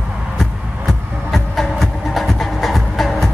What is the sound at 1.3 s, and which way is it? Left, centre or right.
Music, centre.